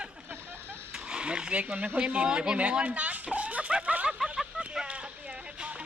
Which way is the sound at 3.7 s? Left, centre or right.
Right.